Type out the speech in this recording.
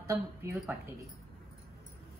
మొత్తం ప్యూర్ పట్టు ఇది.